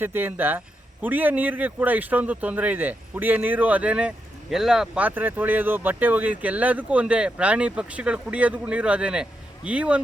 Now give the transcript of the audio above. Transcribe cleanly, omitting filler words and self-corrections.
ಕುಡಿಯೋ ನೀರಿಗೆ ಕೂಡ ಇಷ್ಟೊಂದು ತೊಂದರೆ ಇದೆ. ಕುಡಿಯೋ ನೀರು ಅದೇನೆ, ಎಲ್ಲ ಪಾತ್ರೆ ತೊಳೆಯೋದು, ಬಟ್ಟೆ ಒಗೆಯೋದಕ್ಕೆ ಎಲ್ಲದಕ್ಕೂ ಒಂದೇ, ಪ್ರಾಣಿ ಪಕ್ಷಿಗಳು ಕುಡಿಯೋದಕ್ಕೂ ನೀರು ಅದೇನೆ. ಈ ಒಂದು.